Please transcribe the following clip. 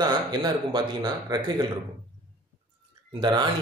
என்ன இருக்கும் பார்த்தீங்கன்னா ரெக்கைகள் இருக்கும். இந்த ராணி.